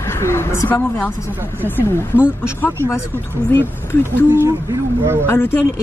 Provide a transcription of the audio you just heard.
C'est pas mauvais, hein, ça c'est bon. Bon, je crois qu'on va se retrouver plutôt à l'hôtel.